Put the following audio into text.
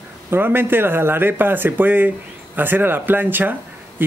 Normalmente la arepa se puede hacer a la plancha.